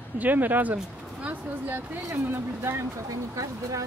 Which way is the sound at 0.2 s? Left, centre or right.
Right.